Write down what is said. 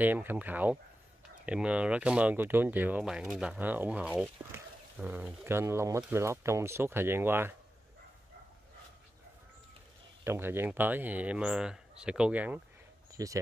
Xem tham khảo. Em rất cảm ơn cô chú anh chị và các bạn đã ủng hộ kênh Long Mít Vlog trong suốt thời gian qua. Trong thời gian tới thì em sẽ cố gắng chia sẻ.